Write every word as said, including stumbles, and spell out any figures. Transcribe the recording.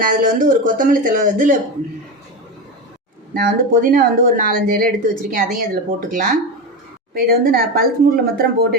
அதில் வந்து ஒரு கொத்தமல்லி தழை, இதில் நான் வந்து புதினா வந்து ஒரு நாலஞ்சு இலை எடுத்து வச்சுருக்கேன், அதையும் அதில் போட்டுக்கலாம். இப்போ இதை வந்து நான் பல்ஸ் மூடில் மாத்திரம் போட்டு.